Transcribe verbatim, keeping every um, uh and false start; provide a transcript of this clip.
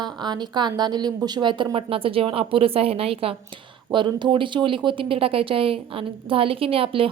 आणि कांदा आणि लिंबूशिवाय तर मटणाचं जेवण अपुरंच आहे, नाही का? वरून थोडीशी ओली कोथिंबीर टाकायची आहे आणि झाली की नाही आपले.